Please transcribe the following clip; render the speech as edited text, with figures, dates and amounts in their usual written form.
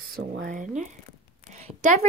One.